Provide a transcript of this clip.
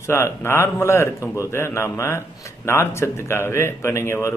so நார்மலாக இருக்கும்போது நாம் நார்ச்சத்துக்காகவே இப்போ நீங்கள் ஒரு